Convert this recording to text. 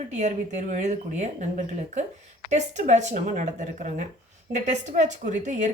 TRP தேர்வு எழுதக்கூடிய நண்பர்களுக்கு டெஸ்ட் பேட்ச் நம்ம நடத்த இருக்கிறோங்க. இந்த டெஸ்ட் பேட்ச் குறித்து.